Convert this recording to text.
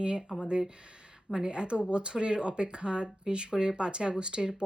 আমাদের মানে এত বছরের অপেক্ষা, বিশেষ করে ৫ই আগস্টের।